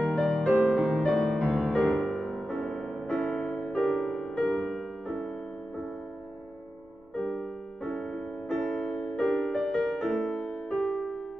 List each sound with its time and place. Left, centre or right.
0.0 s music: centre
0.6 s music: centre
1.4 s music: centre
1.7 s music: centre
3.7 s music: centre
7.2 s music: centre